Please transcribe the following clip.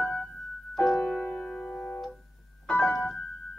(no speech)